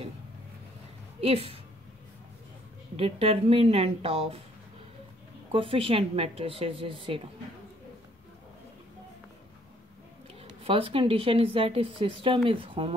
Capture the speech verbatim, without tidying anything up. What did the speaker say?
If determinant of coefficient matrices is zero. First condition is that if system is homogeneous.